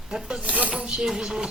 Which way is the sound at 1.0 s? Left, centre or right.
Centre.